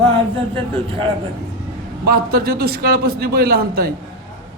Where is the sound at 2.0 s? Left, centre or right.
Right.